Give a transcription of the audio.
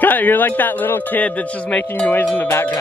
You're like that little kid that's just making noise in the background.